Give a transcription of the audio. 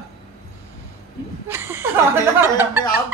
आप।